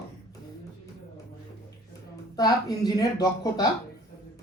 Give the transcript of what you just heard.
তাপ ইঞ্জিনের দক্ষতা।